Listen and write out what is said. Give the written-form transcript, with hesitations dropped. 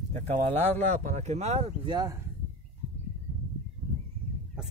De acabalarla para quemar, pues ya.